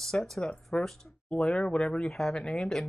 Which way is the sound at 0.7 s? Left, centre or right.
Left.